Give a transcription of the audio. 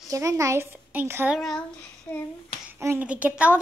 Get a knife and cut around him, and I'm going to get all